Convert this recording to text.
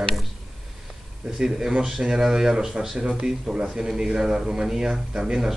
Es decir, hemos señalado ya los Farserotti, población emigrada a Rumanía, también las